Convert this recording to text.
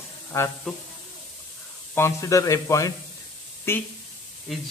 R2. Consider a point T is